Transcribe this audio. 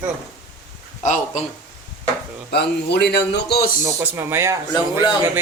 Ito. Aw, panghuli ng nukos. Nukos mamaya. Ulang-ulang. Gabi.